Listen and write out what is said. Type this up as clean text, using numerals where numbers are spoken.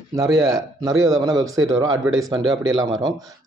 நிறைய நிறைய விதமான வெப்சைட் வரும், அட்வர்டைஸ்மெண்ட்டு அப்படியெல்லாம் வரும்.